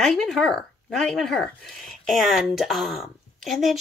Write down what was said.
Not even her. Not even her. And then